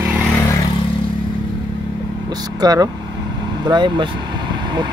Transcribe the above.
Oscar oh. Drive mas.